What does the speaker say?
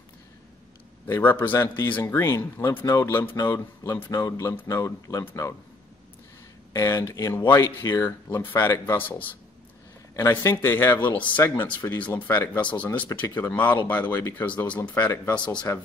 They represent these in green: lymph node, lymph node, lymph node, lymph node, lymph node. And in white here, lymphatic vessels. And I think they have little segments for these lymphatic vessels in this particular model, by the way, because those lymphatic vessels have